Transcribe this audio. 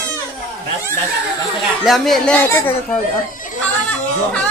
ले अम्मी, ले, के खाओ।